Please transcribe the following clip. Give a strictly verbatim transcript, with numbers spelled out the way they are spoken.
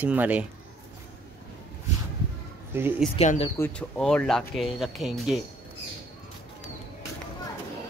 मरे। फिर इसके अंदर कुछ और लाके रखेंगे।